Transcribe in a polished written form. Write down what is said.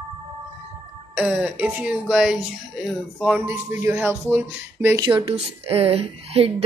If you guys found this video helpful, make sure to hit